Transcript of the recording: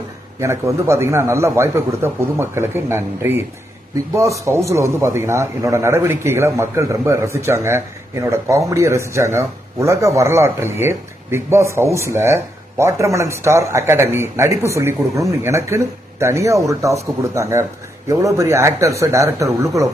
எனக்கு வந்து பாத்தீங்கன்னா நல்ல வாய்ப்பை கொடுத்த பொதுமக்களுக்கு நன்றி. பிக் பாஸ் ஹவுஸ்ல வந்து பாத்தீங்கன்னா என்னோட நடவடிக்கைகளை மக்கள் ரொம்ப ரசிச்சாங்க, என்னோட காமெடியை ரசிச்சாங்க. உலக வரலாற்றிலேயே பிக் பாஸ் ஹவுஸ்ல watermelon star academy நடிப்பு சொல்லி கொடுக்கணும்னு எனக்குன்னு தனியா ஒரு டாஸ்க் கொடுத்தாங்க. எவ்வளவு பெரிய ஆக்டர்ஸ், டைரக்டர் உள்ளுக்குள்ள.